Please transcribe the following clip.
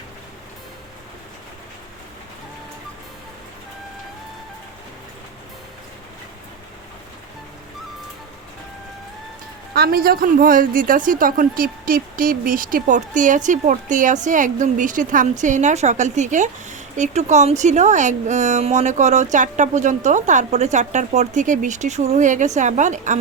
আমি যখন ভয়েস দিতেছি তখন টিপ টিপ টিপ বৃষ্টি পড়তেই আছে, পড়তেই আছে, একদম বৃষ্টি থামছেই না। সকাল থেকে একটু কম ছিল, মনে করো 4টা পর্যন্ত, তারপরে 4টার পর থেকে বৃষ্টি শুরু হয়ে গেছে আবার।